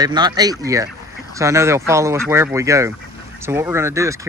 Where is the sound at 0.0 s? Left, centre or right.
Centre.